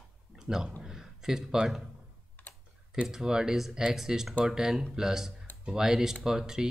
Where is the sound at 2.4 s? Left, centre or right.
Left.